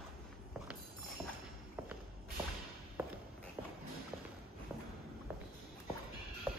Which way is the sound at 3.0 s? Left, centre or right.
Centre.